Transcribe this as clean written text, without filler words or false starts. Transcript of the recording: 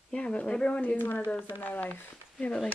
Yeah, but like, everyone needs one of those in their life. Yeah, but like.